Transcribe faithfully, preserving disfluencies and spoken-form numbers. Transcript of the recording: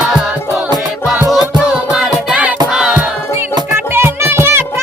কবে পাবো তোমার দেখা? দিন কাটে না।